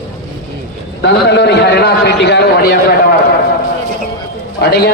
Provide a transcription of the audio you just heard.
దంతలూరి హరినాథ్ రెడ్డి గారు, వడియాపేట వారు.